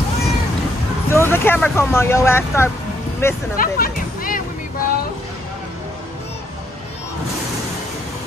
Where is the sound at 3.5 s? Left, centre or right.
Left.